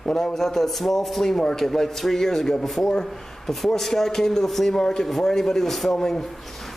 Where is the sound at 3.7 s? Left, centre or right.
Centre.